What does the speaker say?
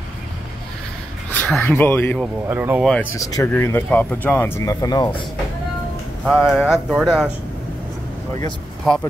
Unbelievable. I don't know why. It's just triggering the Papa John's and nothing else. Hi, I have DoorDash. So I guess Papa